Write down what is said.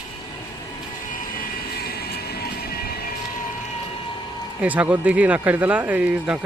এই সাগর দিঘি নাককাটিতলা, এই।